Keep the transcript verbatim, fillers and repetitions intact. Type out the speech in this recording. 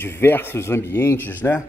Diversos ambientes, né?